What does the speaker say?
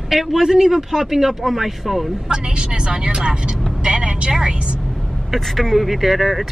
It wasn't even popping up on my phone. Destination is on your left. Ben and Jerry's. It's the movie theater. It's